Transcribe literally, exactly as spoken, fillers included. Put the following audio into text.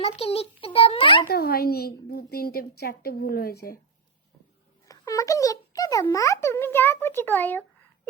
আমাকে লিখতে দাও মা। তাও তো হয়নি, দু তিনটে চারটে ভুল হয়েছে। আমাকে লিখতে দাও মা, তুমি যা খুশি করো।